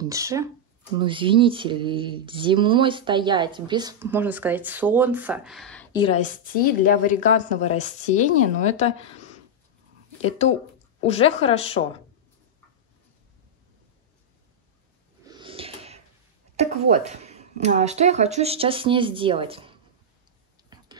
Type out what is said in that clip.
Меньше. Ну, извините, зимой стоять без, можно сказать, солнца и расти для варигантного растения, ну, это уже хорошо. Так вот, что я хочу сейчас с ней сделать.